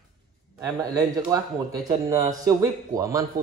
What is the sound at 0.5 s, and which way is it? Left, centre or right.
A man's voice, centre.